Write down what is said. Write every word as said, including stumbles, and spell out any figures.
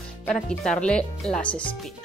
para quitarle las espinas.